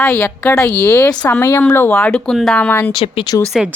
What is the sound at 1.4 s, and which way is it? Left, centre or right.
Speech, left.